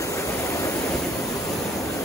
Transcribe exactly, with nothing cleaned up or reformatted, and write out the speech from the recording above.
(no speech)